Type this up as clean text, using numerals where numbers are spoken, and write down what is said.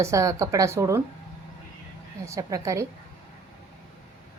असा कपडा सोडून अशा प्रकारे.